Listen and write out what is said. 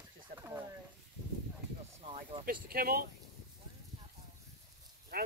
Just a pole. It's real small. I go up. Mr. Kimmel.